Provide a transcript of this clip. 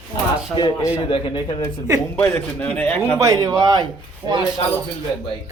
আজকে এই যে দেখেন, এখানে দেখছেন মুম্বাই দেখছেন, মানে এক হাত মুম্বাই রে ভাই। এই যে কালো ফিলব্যাক ভাই।